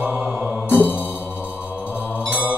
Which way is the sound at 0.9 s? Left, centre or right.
Left.